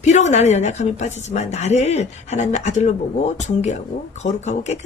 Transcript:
비록 나는 연약함에 빠지지만 나를 하나님의 아들로 보고 존귀하고 거룩하고 깨끗.